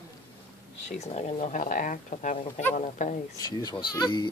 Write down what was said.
She's not going to know how to act without anything on her face. She just wants to eat.